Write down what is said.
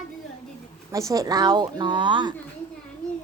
ไม่ใช่เราน้อง